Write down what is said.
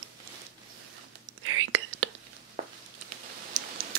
Very good.